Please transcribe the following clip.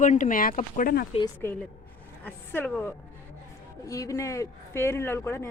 ఎటువంటి మేకప్ కూడా నా ఫేస్కి వేయలేదు అస్సలు. Even fair and lovely కూడా.